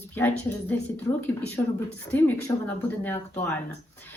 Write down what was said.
5, через 10 років, і що робити з тим, якщо вона буде неактуальна.